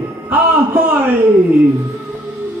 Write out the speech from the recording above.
Ahoi!